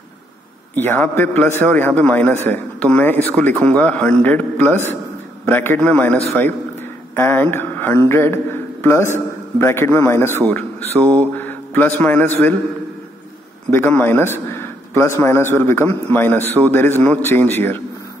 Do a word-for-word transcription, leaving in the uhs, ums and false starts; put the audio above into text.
यहाँ पे प्लस है और यहाँ पे माइनस है, तो मैं इसको लिखूंगा hundred plus bracket में minus five and hundred plus bracket में minus four. So plus minus will become minus, plus minus will become minus, so there is no change here.